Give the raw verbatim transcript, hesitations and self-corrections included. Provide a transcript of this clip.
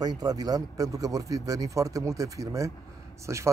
Intravilan, pentru că vor fi veni foarte multe firme să-și facă.